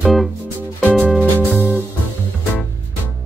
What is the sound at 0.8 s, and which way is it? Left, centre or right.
Music, left.